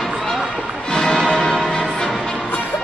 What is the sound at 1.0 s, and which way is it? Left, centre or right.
Music, centre.